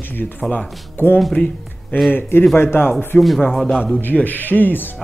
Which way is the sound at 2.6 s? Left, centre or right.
Left.